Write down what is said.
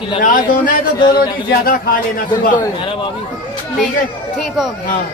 नाराज होना है तो दो रोटी ज्यादा खा लेना सुबह, ठीक है? ठीक हो गया। हाँ।